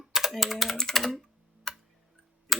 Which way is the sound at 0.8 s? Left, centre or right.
Centre.